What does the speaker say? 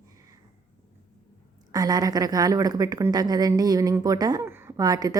అలా రకరకాలు ఉడకబెట్టుకుంటాం కదండి ఈవినింగ్ పూట. వాటితో.